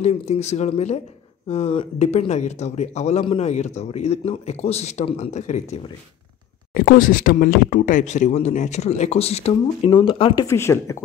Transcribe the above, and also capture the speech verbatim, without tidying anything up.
Living ಥಿಂಗ್ಸ್ಗಳ ಮೇಲೆ depend ಆಗಿರ್ತಾವೆ ರೀ, ಅವಲಂಬನೆ ಆಗಿರ್ತಾವೆ ರೀ. ಇದಕ್ಕೆ ನಾವು ಎಕೋಸಿಸ್ಟಮ್ ಅಂತ ಕರಿತೀವಿ ರೀ. ಎಕೋಸಿಸ್ಟಮಲ್ಲಿ ಟೂ ಟೈಪ್ಸ್ ರೀ, ಒಂದು ನ್ಯಾಚುರಲ್ ಎಕೋಸಿಸ್ಟಮು, ಇನ್ನೊಂದು ಆರ್ಟಿಫಿಷಿಯಲ್ ಎಕೋ.